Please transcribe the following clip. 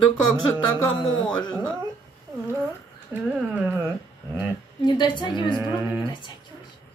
Да как же так можно? Не дотягивать, Бруно, не дотягивать.